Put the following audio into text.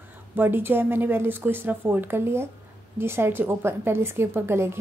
Body जो है मैंने पहले इसको इस तरह फोल्ड कर लिया है, जिस साइड से ऊपर पहले इसके ऊपर गले की।